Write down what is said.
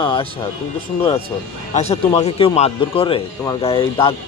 আচ্ছা, তুমি তো সুন্দর আছো। আচ্ছা, তোমাকে কেউ মারধর করে? তোমার গায়ে এই দাগ?